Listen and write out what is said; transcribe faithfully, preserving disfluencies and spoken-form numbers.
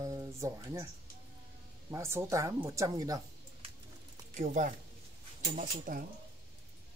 Giỏ nhá. Mã số tám, một trăm nghìn đồng. Kiều vàng cho mã số tám.